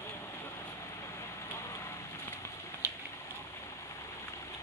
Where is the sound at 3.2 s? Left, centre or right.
Left.